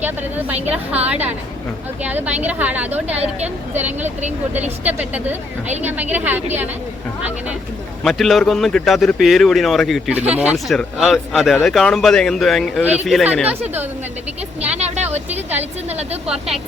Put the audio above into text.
പറയുന്നത് ഭയങ്കര ഹാർഡാണ്. ഓക്കെ, അത് ഭയങ്കര ഹാർഡ്. അതുകൊണ്ടായിരിക്കാം ജനങ്ങൾ ഇത്രയും കൂടുതൽ ഇഷ്ടപ്പെട്ടത്. അതിൽ ഞാൻ ഭയങ്കര ഹാപ്പിയാണ്. അങ്ങനെ. മറ്റുള്ളവർക്കൊന്നും കിട്ടാത്തൊരു പേര് കൂടി നോറയ്ക്ക് കിട്ടിയിട്ടുണ്ട്, മോൺസ്റ്റർ. അതെ, അത് കാണുമ്പോൾ അത് എന്ത് ഒരു ഫീൽ എങ്ങനെയാണ്? സന്തോഷം തോന്നുന്നുണ്ട്. Because ഞാൻ അവിടെ ഒറ്റയ്ക്ക് കളിച്ചെന്നുള്ളത് പുറത്ത്.